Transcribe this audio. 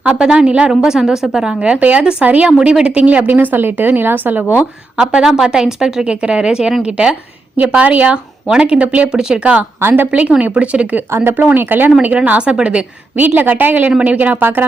அப்பதான் நிலா ரொம்ப சந்தோஷப்படுறாங்க. இப்பயாவது சரியா முடிவெடுத்தீங்களே அப்படின்னு சொல்லிட்டு நிலா சொல்லவும் அப்பதான் பார்த்தா இன்ஸ்பெக்டர் கேட்கிறாரு சேரன் கிட்ட, இங்க பாரியா, உனக்கு இந்த பிள்ளைய பிடிச்சிருக்கா, அந்த பிள்ளைக்கு உன்னை பிடிச்சிருக்கு, அந்த பிள்ளை உன்னை கல்யாணம் பண்ணிக்கிறேன்னு ஆசைப்படுது, வீட்டுல கட்டாய கல்யாணம் பண்ணி வைக்கிறா பாக்குறாங்க.